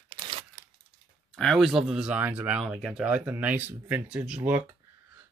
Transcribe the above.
I always love the designs of Allen & Ginter. I like the nice vintage look.